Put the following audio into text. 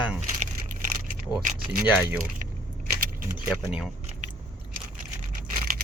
าง โอ้ ชิ้นใหญ่อยู่ เทียบกับนิ้ว